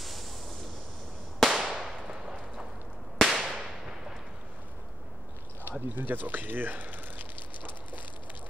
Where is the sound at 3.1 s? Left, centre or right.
Centre.